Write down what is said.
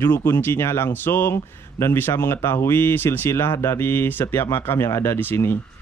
Juru kuncinya langsung dan bisa mengetahui silsilah dari setiap makam yang ada di sini.